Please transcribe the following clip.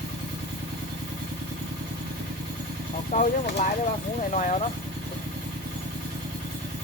ของเก่ายังบอกหลายเลยว่ะหุงหน่อยๆเอาเนาะ